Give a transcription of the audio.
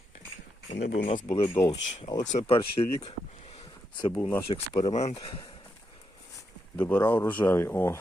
Вони б у нас були довші. Але це перший рік, це був наш експеримент. Добирав рожевий. О,